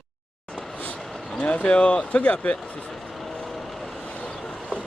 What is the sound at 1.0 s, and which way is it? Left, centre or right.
Vehicle, centre.